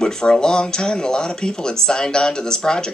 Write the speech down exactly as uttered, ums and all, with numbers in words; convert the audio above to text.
For a long time, and a lot of people had signed on to this project.